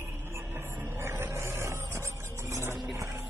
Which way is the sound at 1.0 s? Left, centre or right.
Right.